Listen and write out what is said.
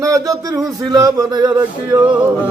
নাজাতের উসিলা বানাইয়া রাখিও।